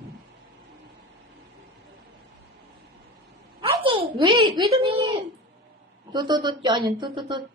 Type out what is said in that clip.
Wait, wait a minute. Tututut yun, tututut.